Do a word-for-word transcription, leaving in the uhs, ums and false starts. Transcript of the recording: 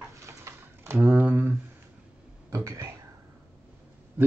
Um, okay. The